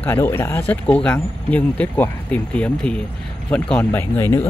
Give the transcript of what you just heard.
Cả đội đã rất cố gắng nhưng kết quả tìm kiếm thì vẫn còn 7 người nữa.